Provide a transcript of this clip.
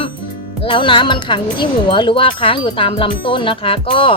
ำแล้วน้ำมันขังอยู่ที่หัวหรือว่าค้างอยู่ตามลำต้นนะคะ ก็